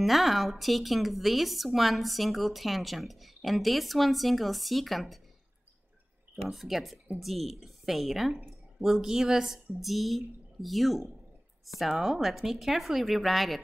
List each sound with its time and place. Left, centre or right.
0.0 s a woman's voice: centre
6.3 s a woman's voice: centre